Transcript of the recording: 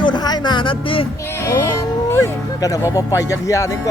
อยู่ท้ายนานั่นติโอ้ยกันว่าบ่ไปจักเฮียนี่.